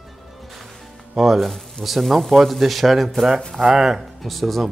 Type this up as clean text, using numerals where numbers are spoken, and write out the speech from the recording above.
Olha, você não pode deixar entrar ar nos seus